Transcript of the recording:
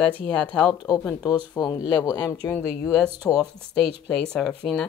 That he had helped open doors for Lebo M during the US tour of the stage play Sarafina.